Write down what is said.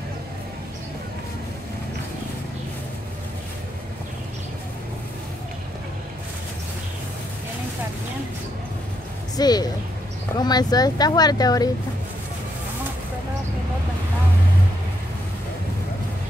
Vienen calientes. Sí, como el sol está fuerte ahorita. Vamos a buscar la pelota.